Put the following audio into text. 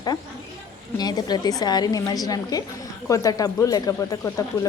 నేనైతే ప్రతిసారి నిమజ్జనంకి కొత్త టబ్బు లేకపోతే కొత్త పూల.